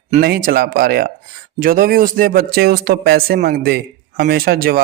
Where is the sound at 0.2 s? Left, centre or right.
Right.